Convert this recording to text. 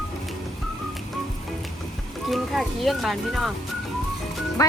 กินค่ะกินบานพี่น้อง